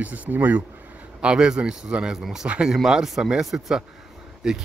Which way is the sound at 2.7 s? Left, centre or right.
Centre.